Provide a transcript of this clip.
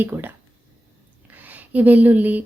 కూడా. ఈ వెల్లుల్లి,